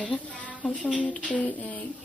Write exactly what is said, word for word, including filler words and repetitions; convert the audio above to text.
Ama şu an YouTube'da e,